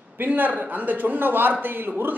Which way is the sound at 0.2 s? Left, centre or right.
Right.